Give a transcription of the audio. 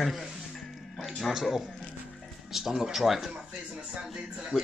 Nice little stand-up tripe.